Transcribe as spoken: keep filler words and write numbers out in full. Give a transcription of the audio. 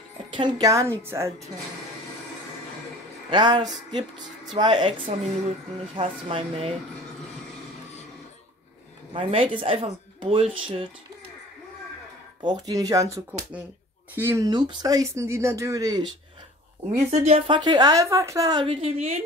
Er kann gar nichts, Alter. Ja, es gibt zwei extra Minuten. Ich hasse mein Mate. Mein Mate ist einfach Bullshit. Braucht die nicht anzugucken. Team Noobs heißen die natürlich. Und wir sind ja fucking Alpha Clan. Wir nehmen jeden.